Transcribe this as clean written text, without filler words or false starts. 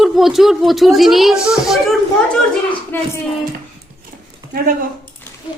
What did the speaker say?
প্রচুর প্রচুর জিনিস, প্রচুর প্রচুর জিনিস কিনেছি। দেখো।